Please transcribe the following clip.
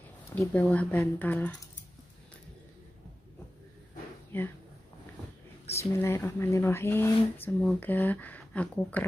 Di bawah bantal. Ya. Bismillahirrahmanirrahim. Semoga aku